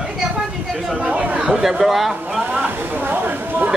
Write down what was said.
你掉翻轉隻腳。唔好掉腳啊！唔好。